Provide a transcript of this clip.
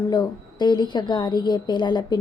తేలికగా అరిగే పేలాల పిండి.